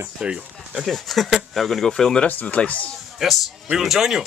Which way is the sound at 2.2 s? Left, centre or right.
Left.